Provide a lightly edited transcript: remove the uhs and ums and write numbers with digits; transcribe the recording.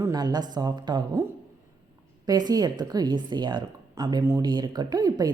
நல்லா சாஃப்டாகும், பிசையறதுக்கும் ஈஸியாக இருக்கும். அப்படியே மூடி இருக்கட்டும். இப்போ.